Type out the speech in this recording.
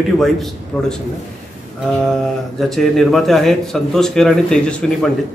Vibes production, ज्याचे निर्माते आहेत संतोष खेर आणि तेजस्विनी पंडित.